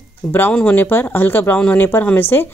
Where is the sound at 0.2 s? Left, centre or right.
Left.